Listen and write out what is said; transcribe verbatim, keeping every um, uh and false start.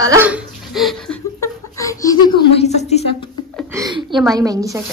ये देखो हमारी सस्ती सेट, ये हमारी महंगी सेट।